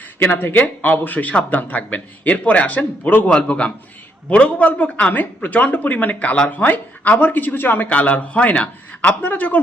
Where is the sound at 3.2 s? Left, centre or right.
Left.